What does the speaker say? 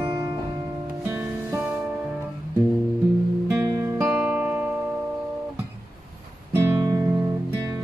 (no speech)